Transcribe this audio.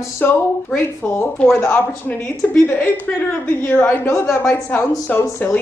I'm so grateful for the opportunity to be the 8th grader of the year. I know that that might sound so silly.